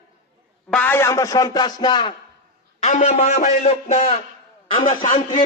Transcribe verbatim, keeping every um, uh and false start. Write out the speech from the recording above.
ভাই, আমরা সন্ত্রাস না, আমরা মারামারি লোক না, আমরা শান্তি।